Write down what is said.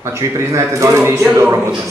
Znači vi priznajete da oni nisu u dobrom odnosu?